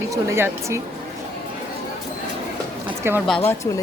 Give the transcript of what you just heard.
চলে যাচ্ছি। আজকে আমার বাবা চলে।